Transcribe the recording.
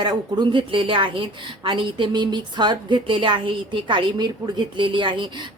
उकडून घेतलेले आहेत आणि इथे मी मिक्स हर्ब घेतलेले आहे. इथे काळी मिरपूड घेतलेली आहे.